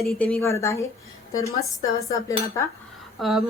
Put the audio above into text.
इथे मी करत आहे. तर मस्त असं आपल्याला आता.